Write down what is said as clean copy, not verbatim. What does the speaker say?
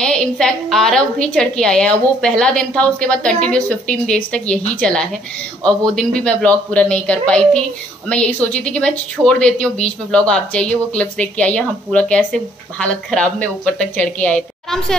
In fact Aarav भी चढ़ के आया है। वो पहला दिन था, उसके बाद कंटिन्यूस 15 डेज तक यही चला है। और वो दिन भी मैं ब्लॉग पूरा नहीं कर पाई थी। मैं यही सोची थी कि मैं छोड़ देती हूँ बीच में ब्लॉग, आप जाइए वो क्लिप्स देख के आइए, हम पूरा कैसे हालत ख़राब में ऊपर तक चढ़ के आए थे। आराम से।